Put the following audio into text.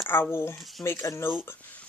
I will make a note.